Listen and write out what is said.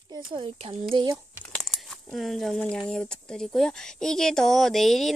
그래서 이렇게 안 돼요. 점은 양해 부탁드리고요. 이게 더 네일이.